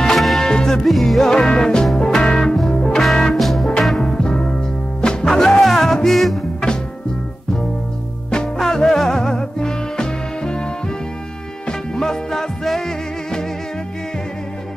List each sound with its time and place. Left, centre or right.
0.0 s music: centre
0.4 s music: centre
0.8 s music: centre
3.3 s music: centre
8.5 s music: centre
12.0 s music: centre